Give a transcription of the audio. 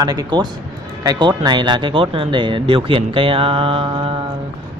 Đây cái code này là cái code để điều khiển cái.